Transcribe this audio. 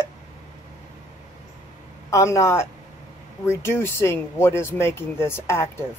I'm not reducing what is making this active.